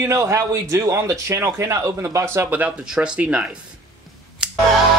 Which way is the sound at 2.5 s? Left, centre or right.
Right.